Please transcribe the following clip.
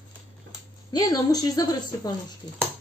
Nie no, musisz zabrać te paluszki.